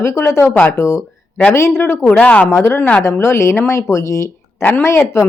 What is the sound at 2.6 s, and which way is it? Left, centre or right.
Speech, left.